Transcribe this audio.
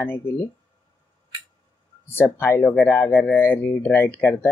के लिए सब फाइल वगैरह अगर रीड राइट करता है।